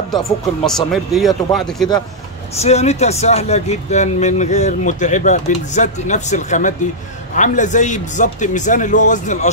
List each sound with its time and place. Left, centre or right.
0.7 s speech: centre
2.6 s speech: left